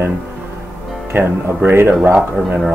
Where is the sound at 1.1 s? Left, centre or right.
Right.